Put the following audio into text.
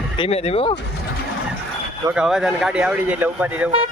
ધીમે ધીમે હો. તો કે હવે તને ગાડી આવડી જાય એટલે ઉપાધિ જવું.